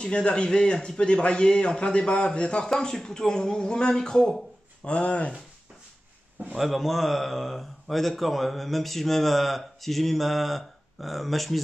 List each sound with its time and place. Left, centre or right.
0.0 s a man's voice: centre
6.5 s speech: centre